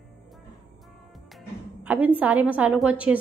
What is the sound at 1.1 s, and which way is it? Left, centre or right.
A woman's voice, centre.